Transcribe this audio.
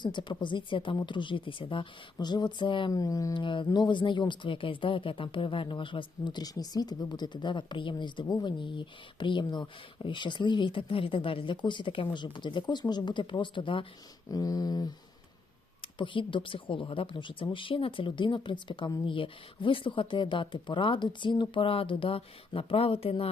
Це пропозиція там одружитися, да? Можливо, це нове знайомство якесь, да, яке там переверне ваш внутрішній світ, і ви будете, да, так приємно і здивовані, і приємно щасливі, і так далі, і так далі. Для когось і таке може бути. Для когось може бути просто, да, похід до психолога, да, тому що це мужчина, це людина, в принципі, яка вміє вислухати, дати пораду, цінну пораду, да, направити на